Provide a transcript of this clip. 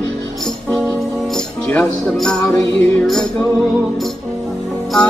Just about a year ago,